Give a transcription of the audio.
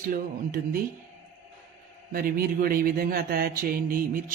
లో ఉంటుంది. మరి మీరు కూడా ఈ విధంగా తయారు చేయండి. మిర్చి.